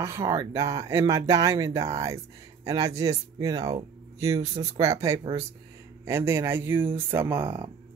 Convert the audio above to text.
Heart die and my diamond dies, and I just, you know, use some scrap papers, and then I use some